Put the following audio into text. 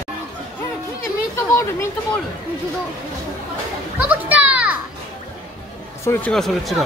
見て、ミートボール、ミートボール。本当だ。パパ来た。それ違う、それ違う。